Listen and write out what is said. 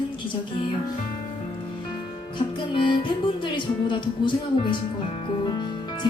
기적이에요. 가끔은 팬분들이 저보다 더 고생하고 계신 것 같고 제